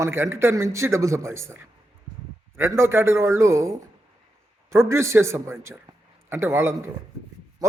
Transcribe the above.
మనకి ఎంటర్టైన్మెంట్ ఇచ్చి డబ్బులు సంపాదిస్తారు. రెండో కేటగిరీ వాళ్ళు ప్రొడ్యూస్ చేసి సంపాదించారు. అంటే వాళ్ళందరూ.